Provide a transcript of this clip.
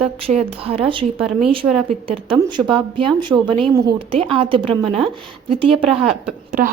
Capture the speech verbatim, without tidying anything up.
ಕ್ಷಯದ್ವಾರ ಶ್ರೀ ಪರಮೇಶ್ವರ ಪ್ರೀತ್ಯರ್ಥಂ ಶುಭಾಭ್ಯಾಂ ಶೋಭನೆ ಮುಹೂರ್ತೆ ಆದ್ಯ ಬ್ರಹ್ಮನ ದ್ವಿತೀಯ ಪ್ರಹ.